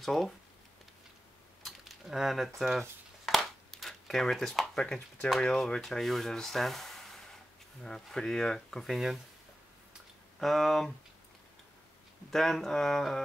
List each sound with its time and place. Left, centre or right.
0.0 s speech: centre
1.6 s speech: centre
3.3 s a sound: centre
5.4 s speech: centre
10.4 s speech: centre
12.3 s speech: centre